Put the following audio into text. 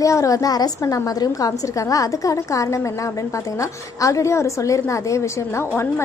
அவரை வந்து அரெஸ்ட் பண்ண மாதிரியும் காமிச்சிருக்காங்க. அதுக்கான காரணம் என்ன அப்படின்னு பார்த்தீங்கன்னா, ஆல்ரெடி அவர் சொல்லியிருந்த அதே விஷயம் தான். 1